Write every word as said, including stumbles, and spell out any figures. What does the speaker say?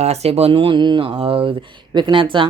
असे बनवून विकण्याचा.